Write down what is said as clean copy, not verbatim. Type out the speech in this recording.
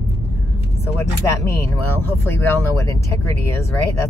So what does that mean? Well, hopefully we all know what integrity is, right? That's